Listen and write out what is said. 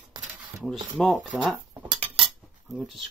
I'll just mark that. I'm going to